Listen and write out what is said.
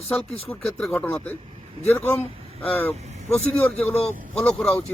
বিশাল কিস্কুর ক্ষেত্রে ঘটনাতে যেরকম প্রসিডিওর যেগুলো ফলো করা উচিত।